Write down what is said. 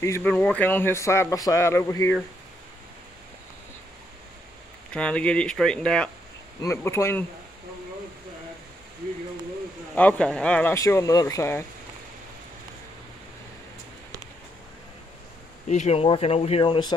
He's been working on his side-by-side over here, trying to get it straightened out between. Okay, all right, I'll show him the other side. He's been working over here on this side.